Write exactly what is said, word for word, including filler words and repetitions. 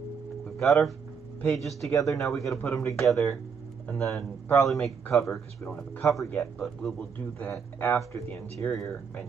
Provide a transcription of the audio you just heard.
We've got our pages together, now we gotta put them together and then probably make a cover because we don't have a cover yet, but we will do that after the interior.